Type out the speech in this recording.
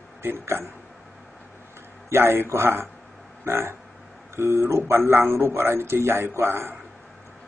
เช่นกัน ใหญ่กว่า นะ คือรูปบัลลังก์รูปอะไรจะใหญ่กว่า